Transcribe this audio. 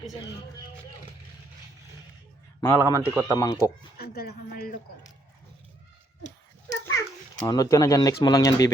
Mangala ka man ti kua ta mangkok. Agala ka malukong. Oh, nood ka na dyan. Next mo lang yan, bibi.